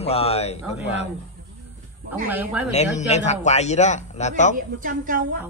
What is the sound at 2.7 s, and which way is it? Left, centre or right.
Speech, left.